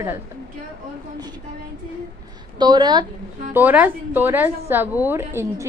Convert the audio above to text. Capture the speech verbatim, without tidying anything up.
क्या और कौन सी किताबें आई थी? तौरात, तौरात, तौरात, ज़बूर, इंजील।